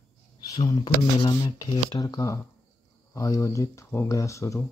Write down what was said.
सोनपुर मेला में थिएटर का आयोजित हो गया शुरू।